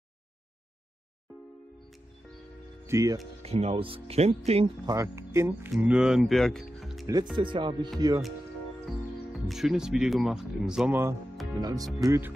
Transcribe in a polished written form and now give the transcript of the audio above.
Der Knaus Campingpark in Nürnberg. Letztes Jahr habe ich hier ein schönes Video gemacht im Sommer, wenn alles blüht.